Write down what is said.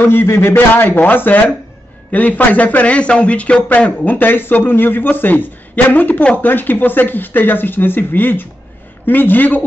Nível em VBA é igual a zero. Ele faz referência a um vídeo que eu perguntei sobre o nível de vocês. E é muito importante que você que esteja assistindo esse vídeo me diga.